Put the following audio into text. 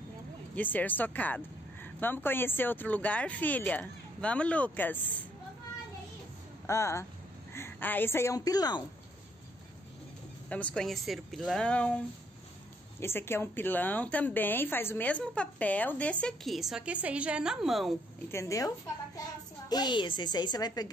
De ser socado. Vamos conhecer outro lugar, filha? Vamos, Lucas? Olha isso. Ah, esse aí é um pilão. Vamos conhecer o pilão. Esse aqui é um pilão também, faz o mesmo papel desse aqui. Só que esse aí já é na mão, entendeu? Isso, esse aí você vai pegar.